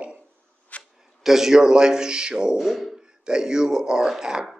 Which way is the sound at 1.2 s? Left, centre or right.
Centre.